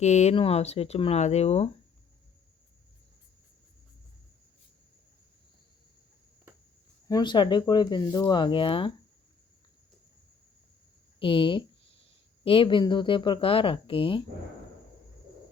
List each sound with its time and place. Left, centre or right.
0.0 s speech: left
7.1 s speech: centre
11.2 s speech: left